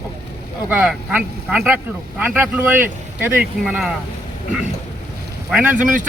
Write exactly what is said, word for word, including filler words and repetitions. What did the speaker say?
ఒక కాన్- కాంట్రాక్టుడు కాంట్రాక్టులు పోయి ఏది మన ఫైనాన్స్ మినిస్టర్.